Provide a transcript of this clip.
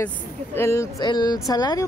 El salario.